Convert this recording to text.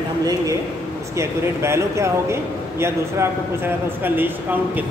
हम लेंगे उसकी एक्यूरेट वैल्यू क्या होगी, या दूसरा आपको पूछा जाता है उसका लीस्ट काउंट कितना।